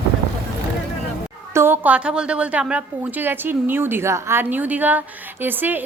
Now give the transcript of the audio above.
তো কথা বলতে বলতে আমরা পৌঁছে গেছি নিউ দীঘা। আর নিউ দীঘা এসে